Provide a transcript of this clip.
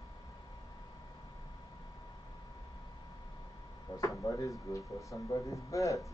For somebody is good, for somebody is bad.